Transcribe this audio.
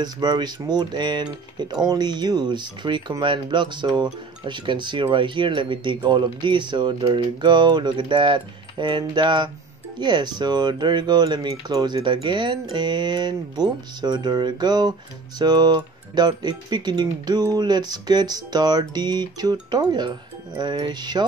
It's very smooth and it only uses 3 command blocks. So as you can see right here, let me dig all of these. So there you go, look at that. And yeah, so there you go. Let me close it again and boom. So there you go. So without a beginning do, let's get start the tutorial. Shall